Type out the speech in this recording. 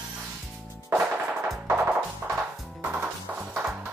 (no speech)